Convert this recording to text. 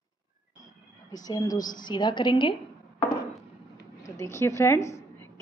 इसे हम सीधा करेंगे। तो देखिए फ्रेंड्स।